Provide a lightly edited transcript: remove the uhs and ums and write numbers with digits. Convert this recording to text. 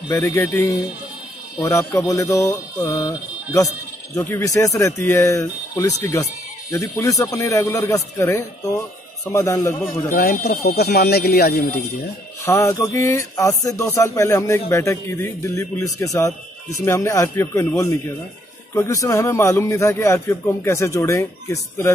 Barricading और आपका बोले तो गश्त जो कि विशेष रहती है पुलिस की गश्त, यदि पुलिस अपनी रेगुलर गश्त करे तो समाधान लगभग हो जाता है। क्राइम पर फोकस मारने के लिए आज ये मीटिंग थी है? हाँ, क्योंकि आज से 2 साल पहले हमने एक बैठक की थी दिल्ली पुलिस के साथ, जिसमें हमने आरपीएफ को इन्वॉल्व नहीं किया था, क्योंकि उस समय हमें मालूम नहीं था कि आरपीएफ को हम कैसे जोड़ें, किस तरह।